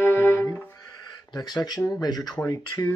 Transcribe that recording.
3. Next section, measure 22.